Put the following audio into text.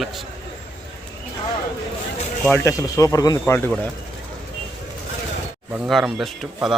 Quality అసలు సూపర్గా ఉంది. క్వాలిటీ కూడా బంగారం బెస్ట్.